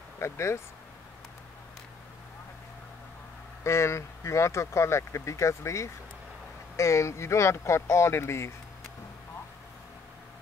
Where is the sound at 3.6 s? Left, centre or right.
Left.